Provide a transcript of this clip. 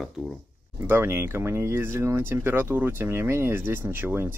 Давненько мы не ездили на температуру, тем не менее здесь ничего интересного.